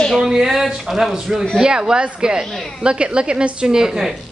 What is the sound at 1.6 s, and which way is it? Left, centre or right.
A man's voice, centre.